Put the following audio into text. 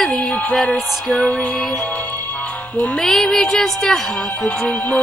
Really better scurry. Well, maybe just a half a drink more.